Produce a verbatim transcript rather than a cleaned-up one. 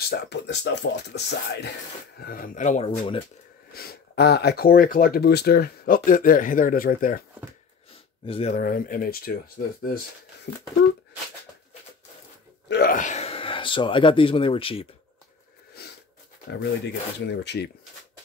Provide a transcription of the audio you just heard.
Stop putting this stuff off to the side. Um, I don't want to ruin it. Uh, Ikoria Collector Booster. Oh, there, there it is right there. There's the other M H two. So there's this. So I got these when they were cheap. I really did get these when they were cheap.